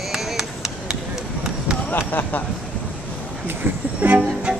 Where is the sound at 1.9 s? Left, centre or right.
Left.